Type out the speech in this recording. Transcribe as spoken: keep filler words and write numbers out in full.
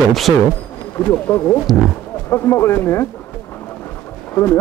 없어요. 물이 없다고? 네. 현수막을 했네. 그러면?